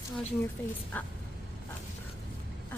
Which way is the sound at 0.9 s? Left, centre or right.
Centre.